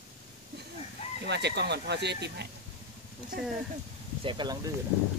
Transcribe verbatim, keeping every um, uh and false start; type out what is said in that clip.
นี่ว่าเจ็บกล้องก่อนพ่อซื้อไอติมให้ เออ เจ็บกำลังดื้อนะ